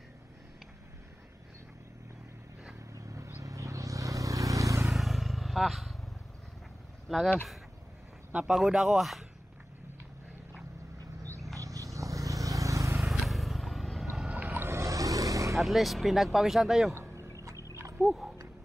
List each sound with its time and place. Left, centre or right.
2.9 s vehicle: right
4.9 s vehicle: centre
7.1 s speech: centre
8.5 s speech: centre
11.5 s vehicle: right
12.9 s vehicle: centre
14.3 s boat: right
14.6 s vehicle: right
15.6 s speech: centre
16.9 s a sound: right
18.0 s speech: centre